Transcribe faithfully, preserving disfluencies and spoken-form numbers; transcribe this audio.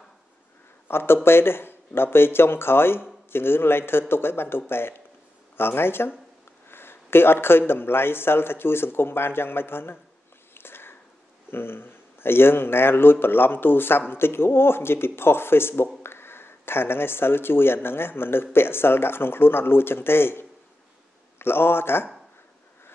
អត់ទៅពេទ្យទេ ដល់ពេលចុងក្រោយជំងឺលែងធ្វើទុកអីបានទៅពេទ្យរាល់ថ្ងៃចឹង។ គេអត់ឃើញតម្លៃសិលថាជួយសង្គមបានយ៉ាងម៉េចផងណា។ ហើយយើងណាលួចបន្លំទូរស័ព្ទបន្តិច អូ និយាយពីផុស Facebook ថាហ្នឹងឯងសិលជួយអាហ្នឹង មនុស្សពាក់សិលដាក់ក្នុងខ្លួនអត់លួចចឹងទេ ល្អតា។